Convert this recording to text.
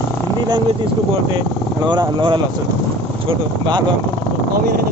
Hindi language इसको बोलते हैं लौरा लहसुन। छोड़ो बाल।